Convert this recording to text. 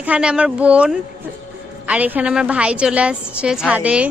এখানে আমার বোন আর এখানে আমার ভাই চলে আসছে ছাদে।